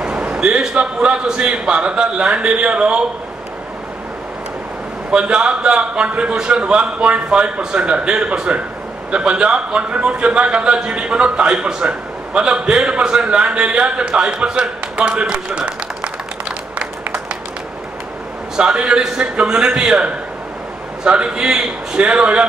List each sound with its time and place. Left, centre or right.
0.0 s a sound: centre
1.2 s a man's voice: centre
5.1 s a man's voice: centre
18.6 s a man's voice: centre